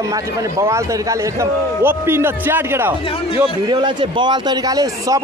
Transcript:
माथि पनि बवाल तरिकाले एकदम ओपी the chat केटा हो। यो भिडियोलाई चाहिँ बवाल तरिकाले सब।